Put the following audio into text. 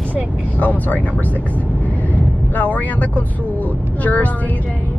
6. Oh, I'm sorry, number 6. La Ori anda con su jersey.